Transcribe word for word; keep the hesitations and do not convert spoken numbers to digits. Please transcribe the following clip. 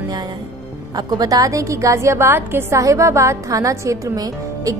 आया है। आपको बता दें कि गाजियाबाद के साहिबाबाद थाना क्षेत्र में एक।